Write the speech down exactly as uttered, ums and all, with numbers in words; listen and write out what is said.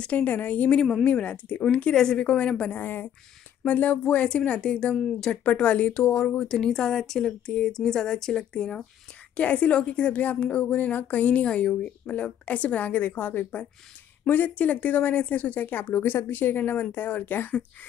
Instant है ना, ये मेरी मम्मी बनाती थी, उनकी रेसिपी को मैंने बनाया है। मतलब वो ऐसी बनाती है एकदम झटपट वाली, तो और वो इतनी ज़्यादा अच्छी लगती है, इतनी ज़्यादा अच्छी लगती है ना कि ऐसी लौकी की सब्ज़ी आप लोगों ने ना कहीं नहीं खाई होगी। मतलब ऐसे बना के देखो आप एक बार, मुझे अच्छी लगती है तो मैंने इसलिए सोचा कि आप लोगों के साथ भी शेयर करना बनता है और क्या।